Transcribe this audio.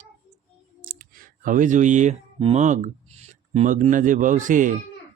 હવે જોઈએ મગ. મગના જે ભાવ છે.